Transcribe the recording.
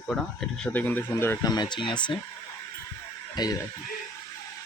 করা। এটার সাথে কিন্তু সুন্দর একটা ম্যাচিং আছে। এই যে দেখেন।